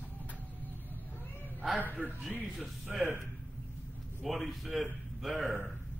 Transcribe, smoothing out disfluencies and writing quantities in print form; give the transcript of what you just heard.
After Jesus said what he said there,